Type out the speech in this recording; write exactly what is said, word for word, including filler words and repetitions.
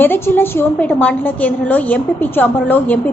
మెదక్ జిల్లా శివంపేట మండల కేంద్రంలో ఎంపీపీ చాంబర్లో ఎంపీ.